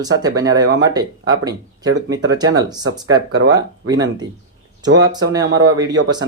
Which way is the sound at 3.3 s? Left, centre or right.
Right.